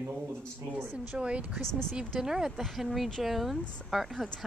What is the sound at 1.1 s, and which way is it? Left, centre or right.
Speech, right.